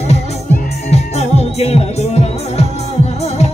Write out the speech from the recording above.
केड़ा दोरा।